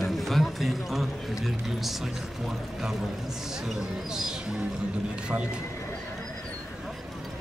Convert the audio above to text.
21,5 points d'avance sur Dominique Falk.